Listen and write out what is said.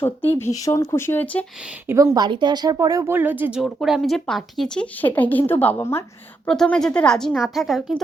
সত্যিই ভীষণ খুশি হয়েছে এবং বাড়িতে আসার পরেও বললো যে জোর করে আমি যে পাঠিয়েছি সেটা কিন্তু বাবা মার প্রথমে যেতে রাজি না থাকায় কিন্তু।